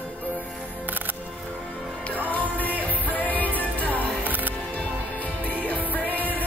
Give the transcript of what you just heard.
Don't be afraid to die. Be afraid.